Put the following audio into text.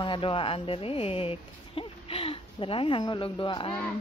Mga duaan diri. Darang hangol og duaan.